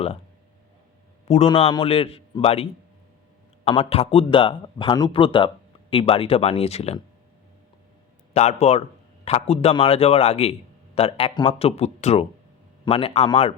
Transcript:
পুরোনো আমলের বাড়ি। আমার ঠাকুরদা ভানুপ্রতাপ এই বাড়িটা বানিয়েছিলেন। তারপর ঠাকুরদা মারা যাওয়ার আগে তার একমাত্র পুত্র, মানে আমার।